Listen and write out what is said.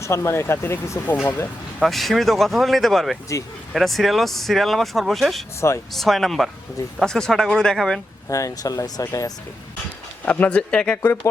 সম্মানের খাতিরে কিছু কম হবে। আর সীমিত কথা বলে নিতে পারবে। জি। এটা সিরিয়াল নাম্বার সর্বশেষ 6। 6 নাম্বার। জি। আজকে 6টা করে দেখাবেন। হ্যাঁ ইনশাল্লাহ 6টাই আজকে। আপনার যে এক এক করে।